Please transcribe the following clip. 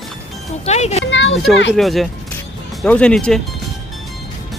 નીચે ઉતરી રહ્યો છે. જવું છે નીચે.